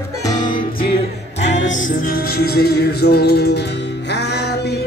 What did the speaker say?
Birthday, dear Addison, she's 8 years old. Happy.